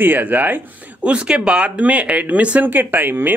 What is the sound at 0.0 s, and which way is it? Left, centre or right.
Speech, right.